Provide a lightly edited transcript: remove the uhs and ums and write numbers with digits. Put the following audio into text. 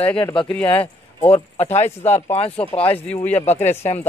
Pregnant बकरियां हैं और 28,500 प्राइस दी हुई है बकरे सेम।